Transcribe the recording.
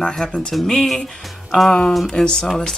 Not happen to me. And so let's